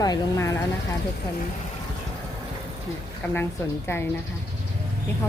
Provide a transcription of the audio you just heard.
ล่อยลงมาแล้วนะคะ ทุกคน เนี่ยกำลังสนใจนะคะ ที่เขา